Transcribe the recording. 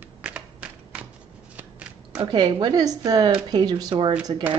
Okay, what is the Page of Swords again?